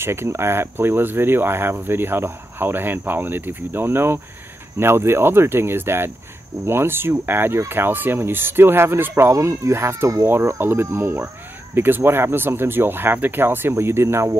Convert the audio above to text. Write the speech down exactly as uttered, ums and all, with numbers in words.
Check in my playlist video. I have a video how to how to hand pollinate if you don't know. Now the other thing is that once you add your calcium and you're still having this problem, you have to water a little bit more, because what happens sometimes you'll have the calcium but you did not water.